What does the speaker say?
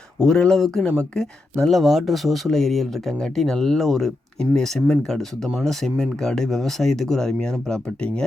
ஓரளவுக்கு நமக்கு நல்ல வாட்டர் சோர்ஸ் உள்ள ஏரியாவில் இருக்கங்காட்டி நல்ல ஒரு இன்னும் செம்மண் காடு, சுத்தமான செம்மண் காடு, விவசாயத்துக்கு ஒரு அருமையான ப்ராப்பர்ட்டிங்க.